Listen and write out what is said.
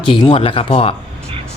กี่งวดแล้วครับพ่อ